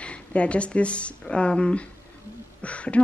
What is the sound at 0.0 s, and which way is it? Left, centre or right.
Speech, left.